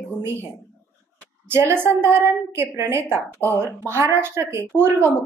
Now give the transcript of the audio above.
भूमि है। जलसंधारण के प्रणेता और महाराष्ट्र के पूर्व।